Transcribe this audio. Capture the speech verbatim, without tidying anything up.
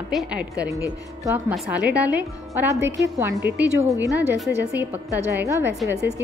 पे ऐड करेंगे। तो आप मसाले डालें और आप देखिए क्वांटिटी जो होगी ना, जैसे जैसे ये पकता जाएगा वैसे वैसे इसकी।